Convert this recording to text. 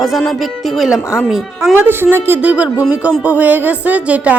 অজানা ব্যক্তি হইলাম আমি। বাংলাদেশে নাকি দুইবার ভূমিকম্প হয়ে গেছে, যেটা